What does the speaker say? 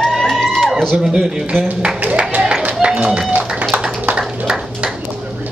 How's everyone doing? You okay? No.